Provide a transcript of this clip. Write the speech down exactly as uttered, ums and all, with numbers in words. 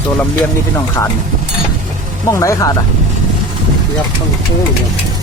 ตัวลำเลียงนี่พี่น้องขาดเนี่ย มองไหนขาดอ่ะ ครับต้องโค้งเนี่ย